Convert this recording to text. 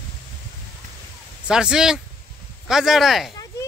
सरसिंग, कहाँ जा रहा है?